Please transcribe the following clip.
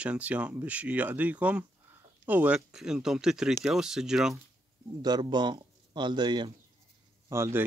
Paċenzja biex jaqdikom u hekk intom titritjaw is-siġra darba għal dejjem. Għal dejjem.